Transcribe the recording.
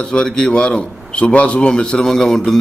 వారికి ఈ వారం శుభాశుభ మిశ్రమంగా ఉంటుంది.